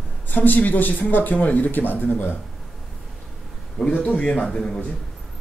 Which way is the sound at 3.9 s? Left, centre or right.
Left.